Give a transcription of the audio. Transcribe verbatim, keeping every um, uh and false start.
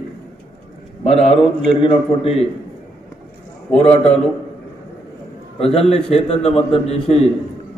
మరి ఆ రోజు జరిగినటువంటి పోరాటాలు ప్రజల్ని చైతన్యవంతం చేసి.